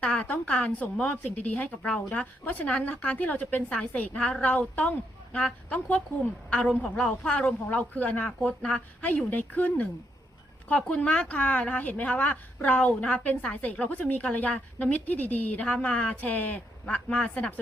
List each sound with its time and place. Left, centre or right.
0.0 s a woman's voice: centre